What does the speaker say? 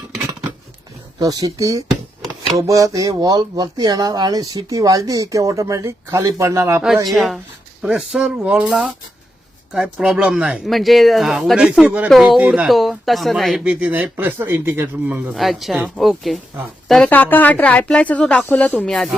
तर सिटी सोबत हे वॉल वरती येणार आणि सिटी वाजली की ऑटोमॅटिक खाली पडणार आपलं. हे प्रेशर वॉलला काय प्रॉब्लेम नाही. म्हणजे कधी उडायची वगैरे फुटतो, भीती नाही. उडतो तसं नाही. आम्हाला हे भीती नाही, प्रेशर इंडिकेटर म्हणलं. अच्छा, ओके. तर काका, हा ट्रायप्लायचा जो दाखवला तुम्ही आधी.